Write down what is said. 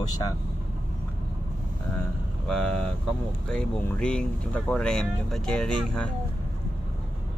Sạc. Và có một cái buồng riêng, chúng ta có rèm chúng ta che riêng ha.